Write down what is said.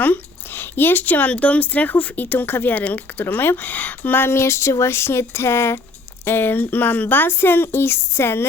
Jeszcze mam dom strachów i tą kawiarenkę, którą mają. Mam jeszcze właśnie te, mam basen i sceny.